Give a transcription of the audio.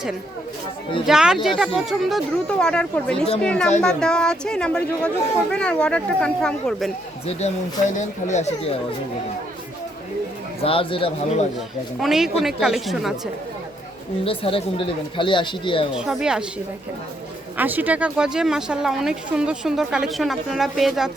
যার যেটা পছন্দ দ্রুত অর্ডার করবেন। স্ক্রিনে নাম্বার দেওয়া আছে, এই নাম্বারে যোগাযোগ করবেন আর অর্ডারটা কনফার্ম করবেন। যেটা মন চাইলেন খালি 80 টাকা গজ দেখেন, যার যেটা ভালো লাগে দেখেন। অনেক অনেক কালেকশন আছে। কুন্ডে ছাড়ে কুন্ডে নেবেন, খালি 80 টাকা গজ। সবই 80। দেখেন 80 টাকা গজে মাশাআল্লাহ অনেক সুন্দর সুন্দর কালেকশন আপনারা পেয়ে যাচ্ছেন।